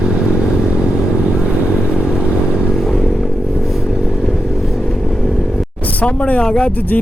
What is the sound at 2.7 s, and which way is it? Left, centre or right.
Vehicle, centre.